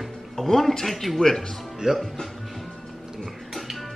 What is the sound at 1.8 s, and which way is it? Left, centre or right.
Speech, right.